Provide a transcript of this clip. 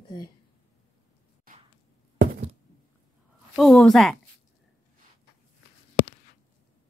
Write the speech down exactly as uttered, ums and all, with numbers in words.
Okay. Oh, what was that?